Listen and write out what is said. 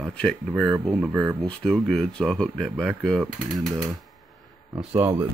I checked the variable, and the variable's still good, so I hooked that back up, and I saw that.